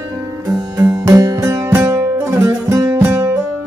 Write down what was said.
(no speech)